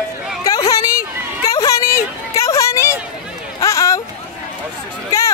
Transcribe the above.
Go, honey! Go, honey! Go, honey! Uh-oh. Go!